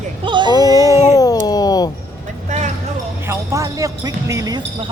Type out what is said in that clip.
โอ้ เป็นแต้มครับผม แถวบ้านเรียก quick release นะ